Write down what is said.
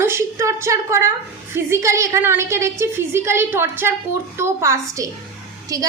মানসিক টর্চার করা, ফিজিক্যালি, এখানে অনেকে দেখছি ফিজিক্যালি টর্চার করতো পাস্টে, ঠিক।